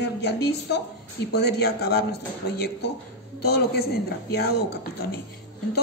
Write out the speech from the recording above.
Ya listo y poder ya acabar nuestro proyecto, todo lo que es endrapeado o capitoné.